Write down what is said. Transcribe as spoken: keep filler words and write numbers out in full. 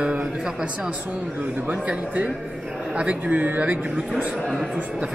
De faire passer un son de, de bonne qualité avec du, avec du Bluetooth, un Bluetooth tout à fait.